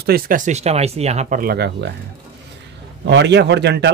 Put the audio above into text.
तो इसका system IC यहाँ पर लगा हुआ है और ये हॉरिजॉन्टल।